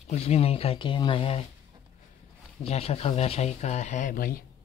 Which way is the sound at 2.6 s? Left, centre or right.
Left.